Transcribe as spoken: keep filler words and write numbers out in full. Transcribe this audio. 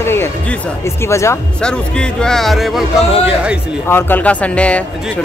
गई है। जी सर। इसकी वजह? सर उसकी जो है अरेवल कम हो गया है इसलिए। और कल का संडे है। जी।